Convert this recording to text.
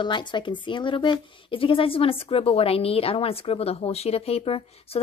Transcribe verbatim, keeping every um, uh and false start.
The light so I can see a little bit is because I just want to scribble what I need. I don't want to scribble the whole sheet of paper. So.